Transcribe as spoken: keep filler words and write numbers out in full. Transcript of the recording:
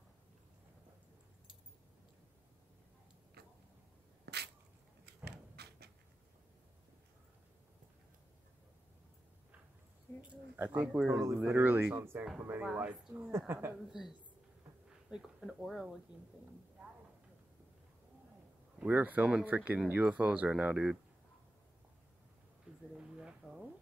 I think we're totally literally on San Clemente life. Out of this, like an aura looking thing. We are filming freaking U F Os right now, dude. Is it a U F O?